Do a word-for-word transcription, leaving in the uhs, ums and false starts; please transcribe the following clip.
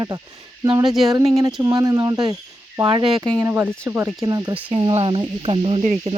കേട്ടോ. നമ്മുടെ ജെറിനിങ്ങനെ ചുമ്മാ നിന്നുകൊണ്ട് വാഴയൊക്കെ ഇങ്ങനെ വലിച്ചു പറിക്കുന്ന ദൃശ്യങ്ങളാണ് ഈ കണ്ടുകൊണ്ടിരിക്കുന്നത്.